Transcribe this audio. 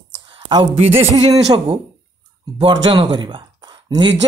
ଆଉ ବିଦେଶୀ ଜିନିଷକୁ ବର୍ଜନ କରିବା। ନିଜେ।